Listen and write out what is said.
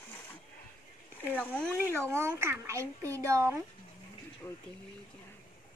ល្ងងនេះល្ងងខាំឯងពីរដង ជួយគេចា។